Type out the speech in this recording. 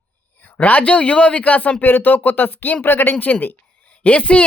రాజీవ్ యువ వికాసం పేరుతో కొత్త స్కీమ్ ప్రకటించింది. ఎస్సీ,